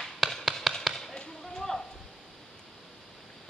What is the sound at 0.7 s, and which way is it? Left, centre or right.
Basketball bounce, centre.